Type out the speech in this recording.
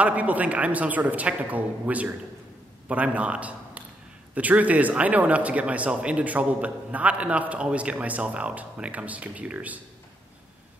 Lot of people think I'm some sort of technical wizard, but I'm not. The truth is, I know enough to get myself into trouble, but not enough to always get myself out when it comes to computers.